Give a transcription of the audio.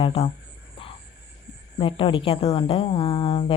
കേട്ടോ. വെട്ടം അടിക്കാത്തത് കൊണ്ട്.